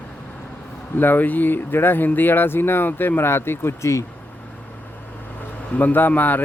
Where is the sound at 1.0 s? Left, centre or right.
Left.